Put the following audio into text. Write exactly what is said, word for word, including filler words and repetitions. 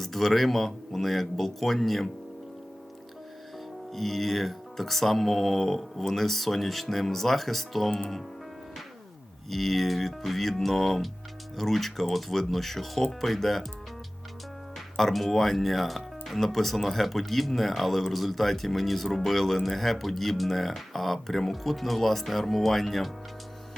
З дверима, вони як балконні. І так само вони з сонячним захистом. І, відповідно, ручка, от видно, що хоппа йде. Армування написано Г-подібне, але в результаті мені зробили не Г-подібне, а прямокутне, власне, армування.